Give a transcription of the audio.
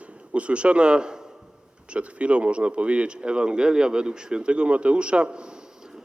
Usłyszana przed chwilą, można powiedzieć, Ewangelia według świętego Mateusza.